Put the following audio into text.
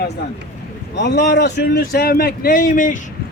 Birazdan. Allah Resulü'nü sevmek neymiş?